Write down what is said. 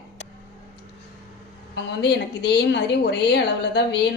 அவங்க வந்து எனக்கு இதே மாதிரி ஒரே அளவில் தான் வேணும்.